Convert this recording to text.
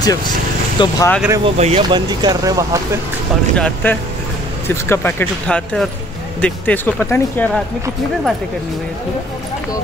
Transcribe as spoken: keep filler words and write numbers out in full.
Chips तो भाग रहे, वो भैया बंद ही कर रहे वहाँ पे, और जाते हैं चिप्स का पैकेट उठाते हैं और देखते हैं इसको। पता नहीं क्या रात में कितनी देर बातें करनी हुई इसको।